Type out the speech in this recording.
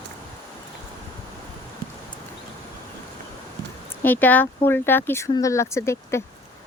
এটা ফুলটা কি সুন্দর লাগছে দেখতে।